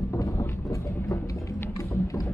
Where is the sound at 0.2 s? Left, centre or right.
Left.